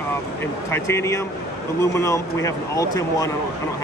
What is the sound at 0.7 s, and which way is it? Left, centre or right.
Speech, centre.